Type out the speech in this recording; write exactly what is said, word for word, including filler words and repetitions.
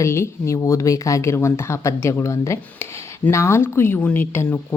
ಅಲ್ಲಿ ನೀವು ಓದಬೇಕಾಗಿರುವಂತಹ ಪದ್ಯಗಳು ಅಂದರೆ ನಾಲ್ಕು ಯೂನಿಟನ್ನು.